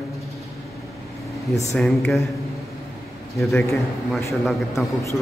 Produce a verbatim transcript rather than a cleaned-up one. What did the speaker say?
ये सेम का है, ये देखें माशाल्लाह कितना खूबसूरत।